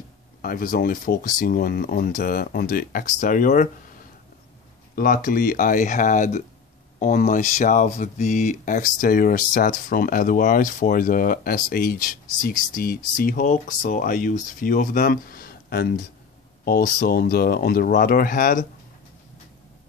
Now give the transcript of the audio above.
I was only focusing on the exterior. Luckily, I had on my shelf the exterior set from Eduart for the SH-60 Seahawk, so I used few of them, and also on the rudder head.